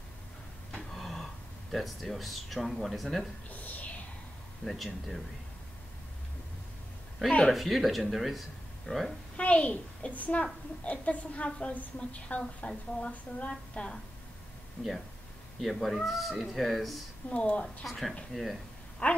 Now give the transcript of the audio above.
That's your strong one, isn't it? Yeah. Legendary. Oh, you got a few legendaries, right? Hey, it's not. It doesn't have as much health as Velociraptor. Yeah. Yeah, but it has more attack. Strength. Yeah. I'm